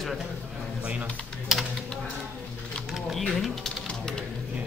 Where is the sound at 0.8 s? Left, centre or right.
Right.